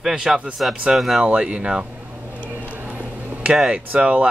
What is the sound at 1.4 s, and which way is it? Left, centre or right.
Speech, centre.